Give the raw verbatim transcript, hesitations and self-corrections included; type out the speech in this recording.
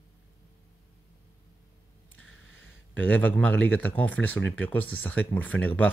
ברבע גמר ליגת הקונפרנס אולימפיאקוס תשחק מול פנרבחצ'ה.